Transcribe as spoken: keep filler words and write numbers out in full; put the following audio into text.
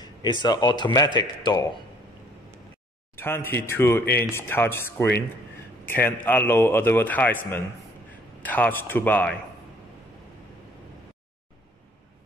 It's an automatic door. twenty-two inch touchscreen can allow advertisement. Touch to buy.